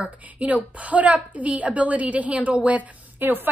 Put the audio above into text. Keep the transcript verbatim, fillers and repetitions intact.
You know, put up the ability to handle with, you know,